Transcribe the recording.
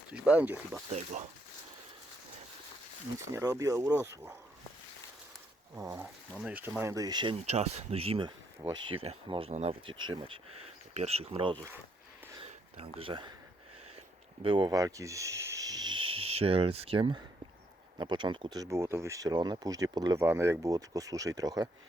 Coś będzie chyba z tego. Nic nie robi, a urosło. O, one jeszcze mają do jesieni czas, do zimy właściwie. Można nawet je trzymać do pierwszych mrozów. Także było walki z zielskiem. Na początku też było to wyścielone, później podlewane, jak było tylko suszej trochę.